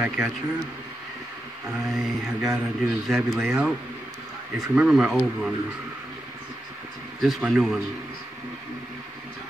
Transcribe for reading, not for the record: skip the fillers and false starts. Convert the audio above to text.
Back at you. I have got to do a Zabby layout. If you remember my old one, this is my new one.